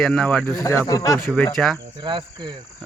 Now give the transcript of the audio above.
यांना वाढदिवसाच्या खूप खूप शुभेच्छा. रासकर.